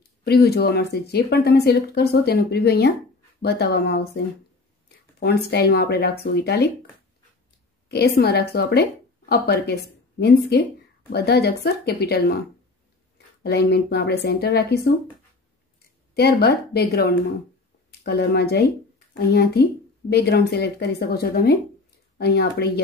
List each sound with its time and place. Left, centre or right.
0.2 s speech: left
5.2 s speech: left
7.9 s a woman's voice: left
13.4 s speech: left
16.2 s speech: left